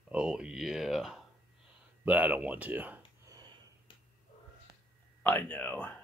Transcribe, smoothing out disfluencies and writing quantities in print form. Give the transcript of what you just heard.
Oh, yeah. But I don't want to. I know.